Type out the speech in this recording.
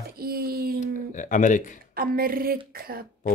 I Ameryka. Ameryka.